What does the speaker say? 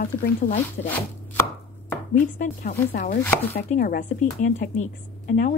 To bring to life today. We've spent countless hours perfecting our recipe and techniques, and now we're